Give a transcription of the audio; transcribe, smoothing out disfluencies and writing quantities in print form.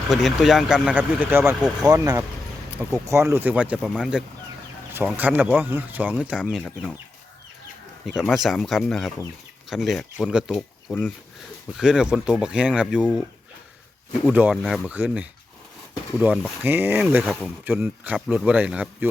เพิ่นเห็นตัวอย่างกันนะครับอยู่แถวๆบ้านโคกค้อนนะครับบ้านโคกค้อนรู้สึกว่าจะประมาณจะ สองคันนะบ่สองหรือสามนี่แหละพี่น้อง นี่ก็มาสามคันนะครับผมคันแรกฝนก็ตกฝนเมื่อคืนก็ฝนตกบักแห้งนะครับอยู่ อุดรนะครับเมื่อคืนนี่ อุดรบักแห้งเลยครับผมจนขับรถบ่ได้นะครับอยู่